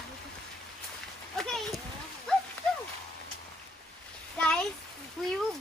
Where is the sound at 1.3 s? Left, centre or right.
Centre.